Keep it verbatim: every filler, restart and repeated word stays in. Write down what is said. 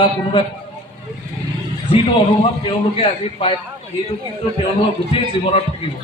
কোনোবাই যিটো অনুভৱ তেওঁলোকে আজি পায়, সেইটো কিন্তু তেওঁলোকৰ গোটেই জীৱনত থাকিব।